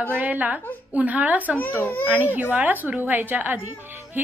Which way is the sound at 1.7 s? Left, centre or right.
Left.